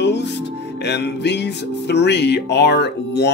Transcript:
And these three are one.